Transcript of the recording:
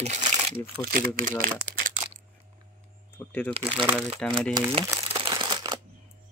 ये 40 रुपीज़ वाला, 40 रुपीज़ वाला विटामेरी है ये।